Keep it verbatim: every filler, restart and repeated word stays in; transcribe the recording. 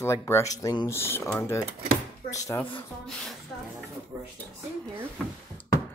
Like brush things onto stuff. Brush things onto stuff. Yeah, that's what brush does. In here.